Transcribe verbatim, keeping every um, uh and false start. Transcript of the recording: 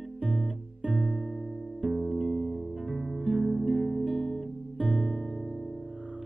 (no speech)